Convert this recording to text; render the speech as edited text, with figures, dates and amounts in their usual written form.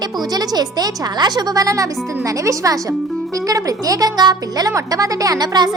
పూజలు చేస్తే చాలా శుభఫలం లభిస్తుందని విశ్వాసం. ఇక్కడ ప్రత్యేకంగా పిల్లల మొట్టమొదటి అన్నప్రాస.